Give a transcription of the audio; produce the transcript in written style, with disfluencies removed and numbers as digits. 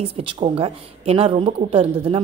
வச்சுக்கோங்க. ஏன்னா ரொம்ப கூட்டம் இருந்ததுன்னா.